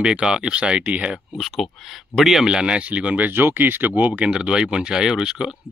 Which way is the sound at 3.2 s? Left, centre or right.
Right.